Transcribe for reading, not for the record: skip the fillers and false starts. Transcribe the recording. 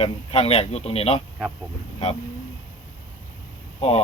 กันครั้งแรกอยู่ตรงนี้เนาะ ครับผม ครับ พ่อ